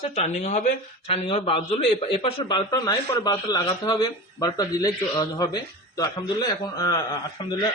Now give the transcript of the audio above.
Turning হবে, bulb জ্বলবে। এ পাশের বাল্বটা নাই, পরে বাল্বটা লাগাতে হবে, বাল্বটা দিলেই হবে। তো আলহামদুলিল্লাহ এখন আলহামদুলিল্লাহ।